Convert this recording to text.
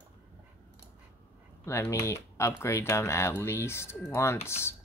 Let me upgrade them at least once.